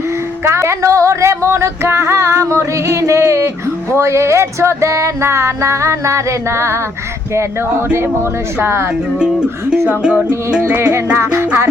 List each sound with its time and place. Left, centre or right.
0.4 s music: right
8.6 s music: right
9.1 s speech: centre
10.2 s music: right